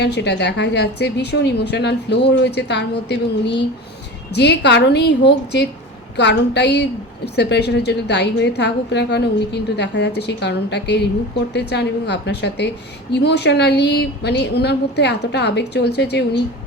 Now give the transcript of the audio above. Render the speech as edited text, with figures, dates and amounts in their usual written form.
সেটা দেখা যাচ্ছে। ভীষণ ইমোশনাল ফ্লো রয়েছে তার মধ্যে এবং উনি যে কারণেই হোক, যে কারণটাই সেপারেশনের জন্য দায়ী হয়ে থাকুক না কেন, উনি কিন্তু দেখা যাচ্ছে সেই কারণটাকে রিমুভ করতে চান এবং আপনার সাথে ইমোশনালি, মানে ওনার মধ্যে এতটা আবেগ চলছে যে উনি